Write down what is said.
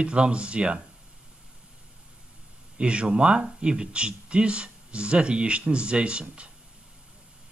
D ameẓyan. Ijj umar ibedd jeddi-s zzat n yicten zzay-sent.